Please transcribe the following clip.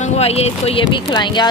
मंगवाई है, इसको ये भी खिलाएंगे।